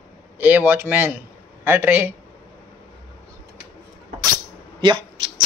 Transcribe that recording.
ए watchman, हट रे. या.